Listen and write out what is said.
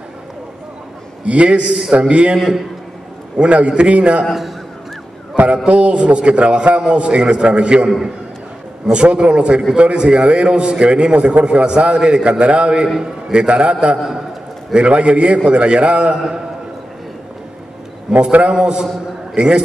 Y es también una vitrina para todos los que trabajamos en nuestra región. Nosotros los agricultores y ganaderos que venimos de Jorge Basadre, de Candarave, de Tarata, del Valle Viejo, de La Yarada, mostramos en este